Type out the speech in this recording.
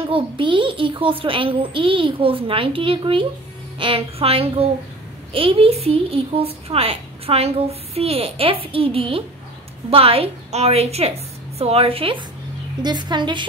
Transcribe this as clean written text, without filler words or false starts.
Angle B equals to angle E equals 90 degree, and triangle ABC equals triangle FED by RHS. So RHS, this condition.